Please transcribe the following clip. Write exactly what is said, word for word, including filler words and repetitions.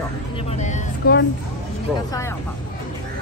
Det var det. Skål. Skål. Sa Japan.